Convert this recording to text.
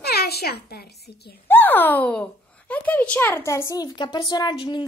Era Shatter si chiama. No! È che character significa personaggio in